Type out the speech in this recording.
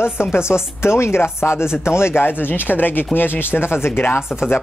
São pessoas tão engraçadas e tão legais. A gente que é drag queen, a gente tenta fazer graça, fazer a